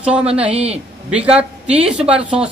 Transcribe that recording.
में नहीं, विगत 30 वर्षों।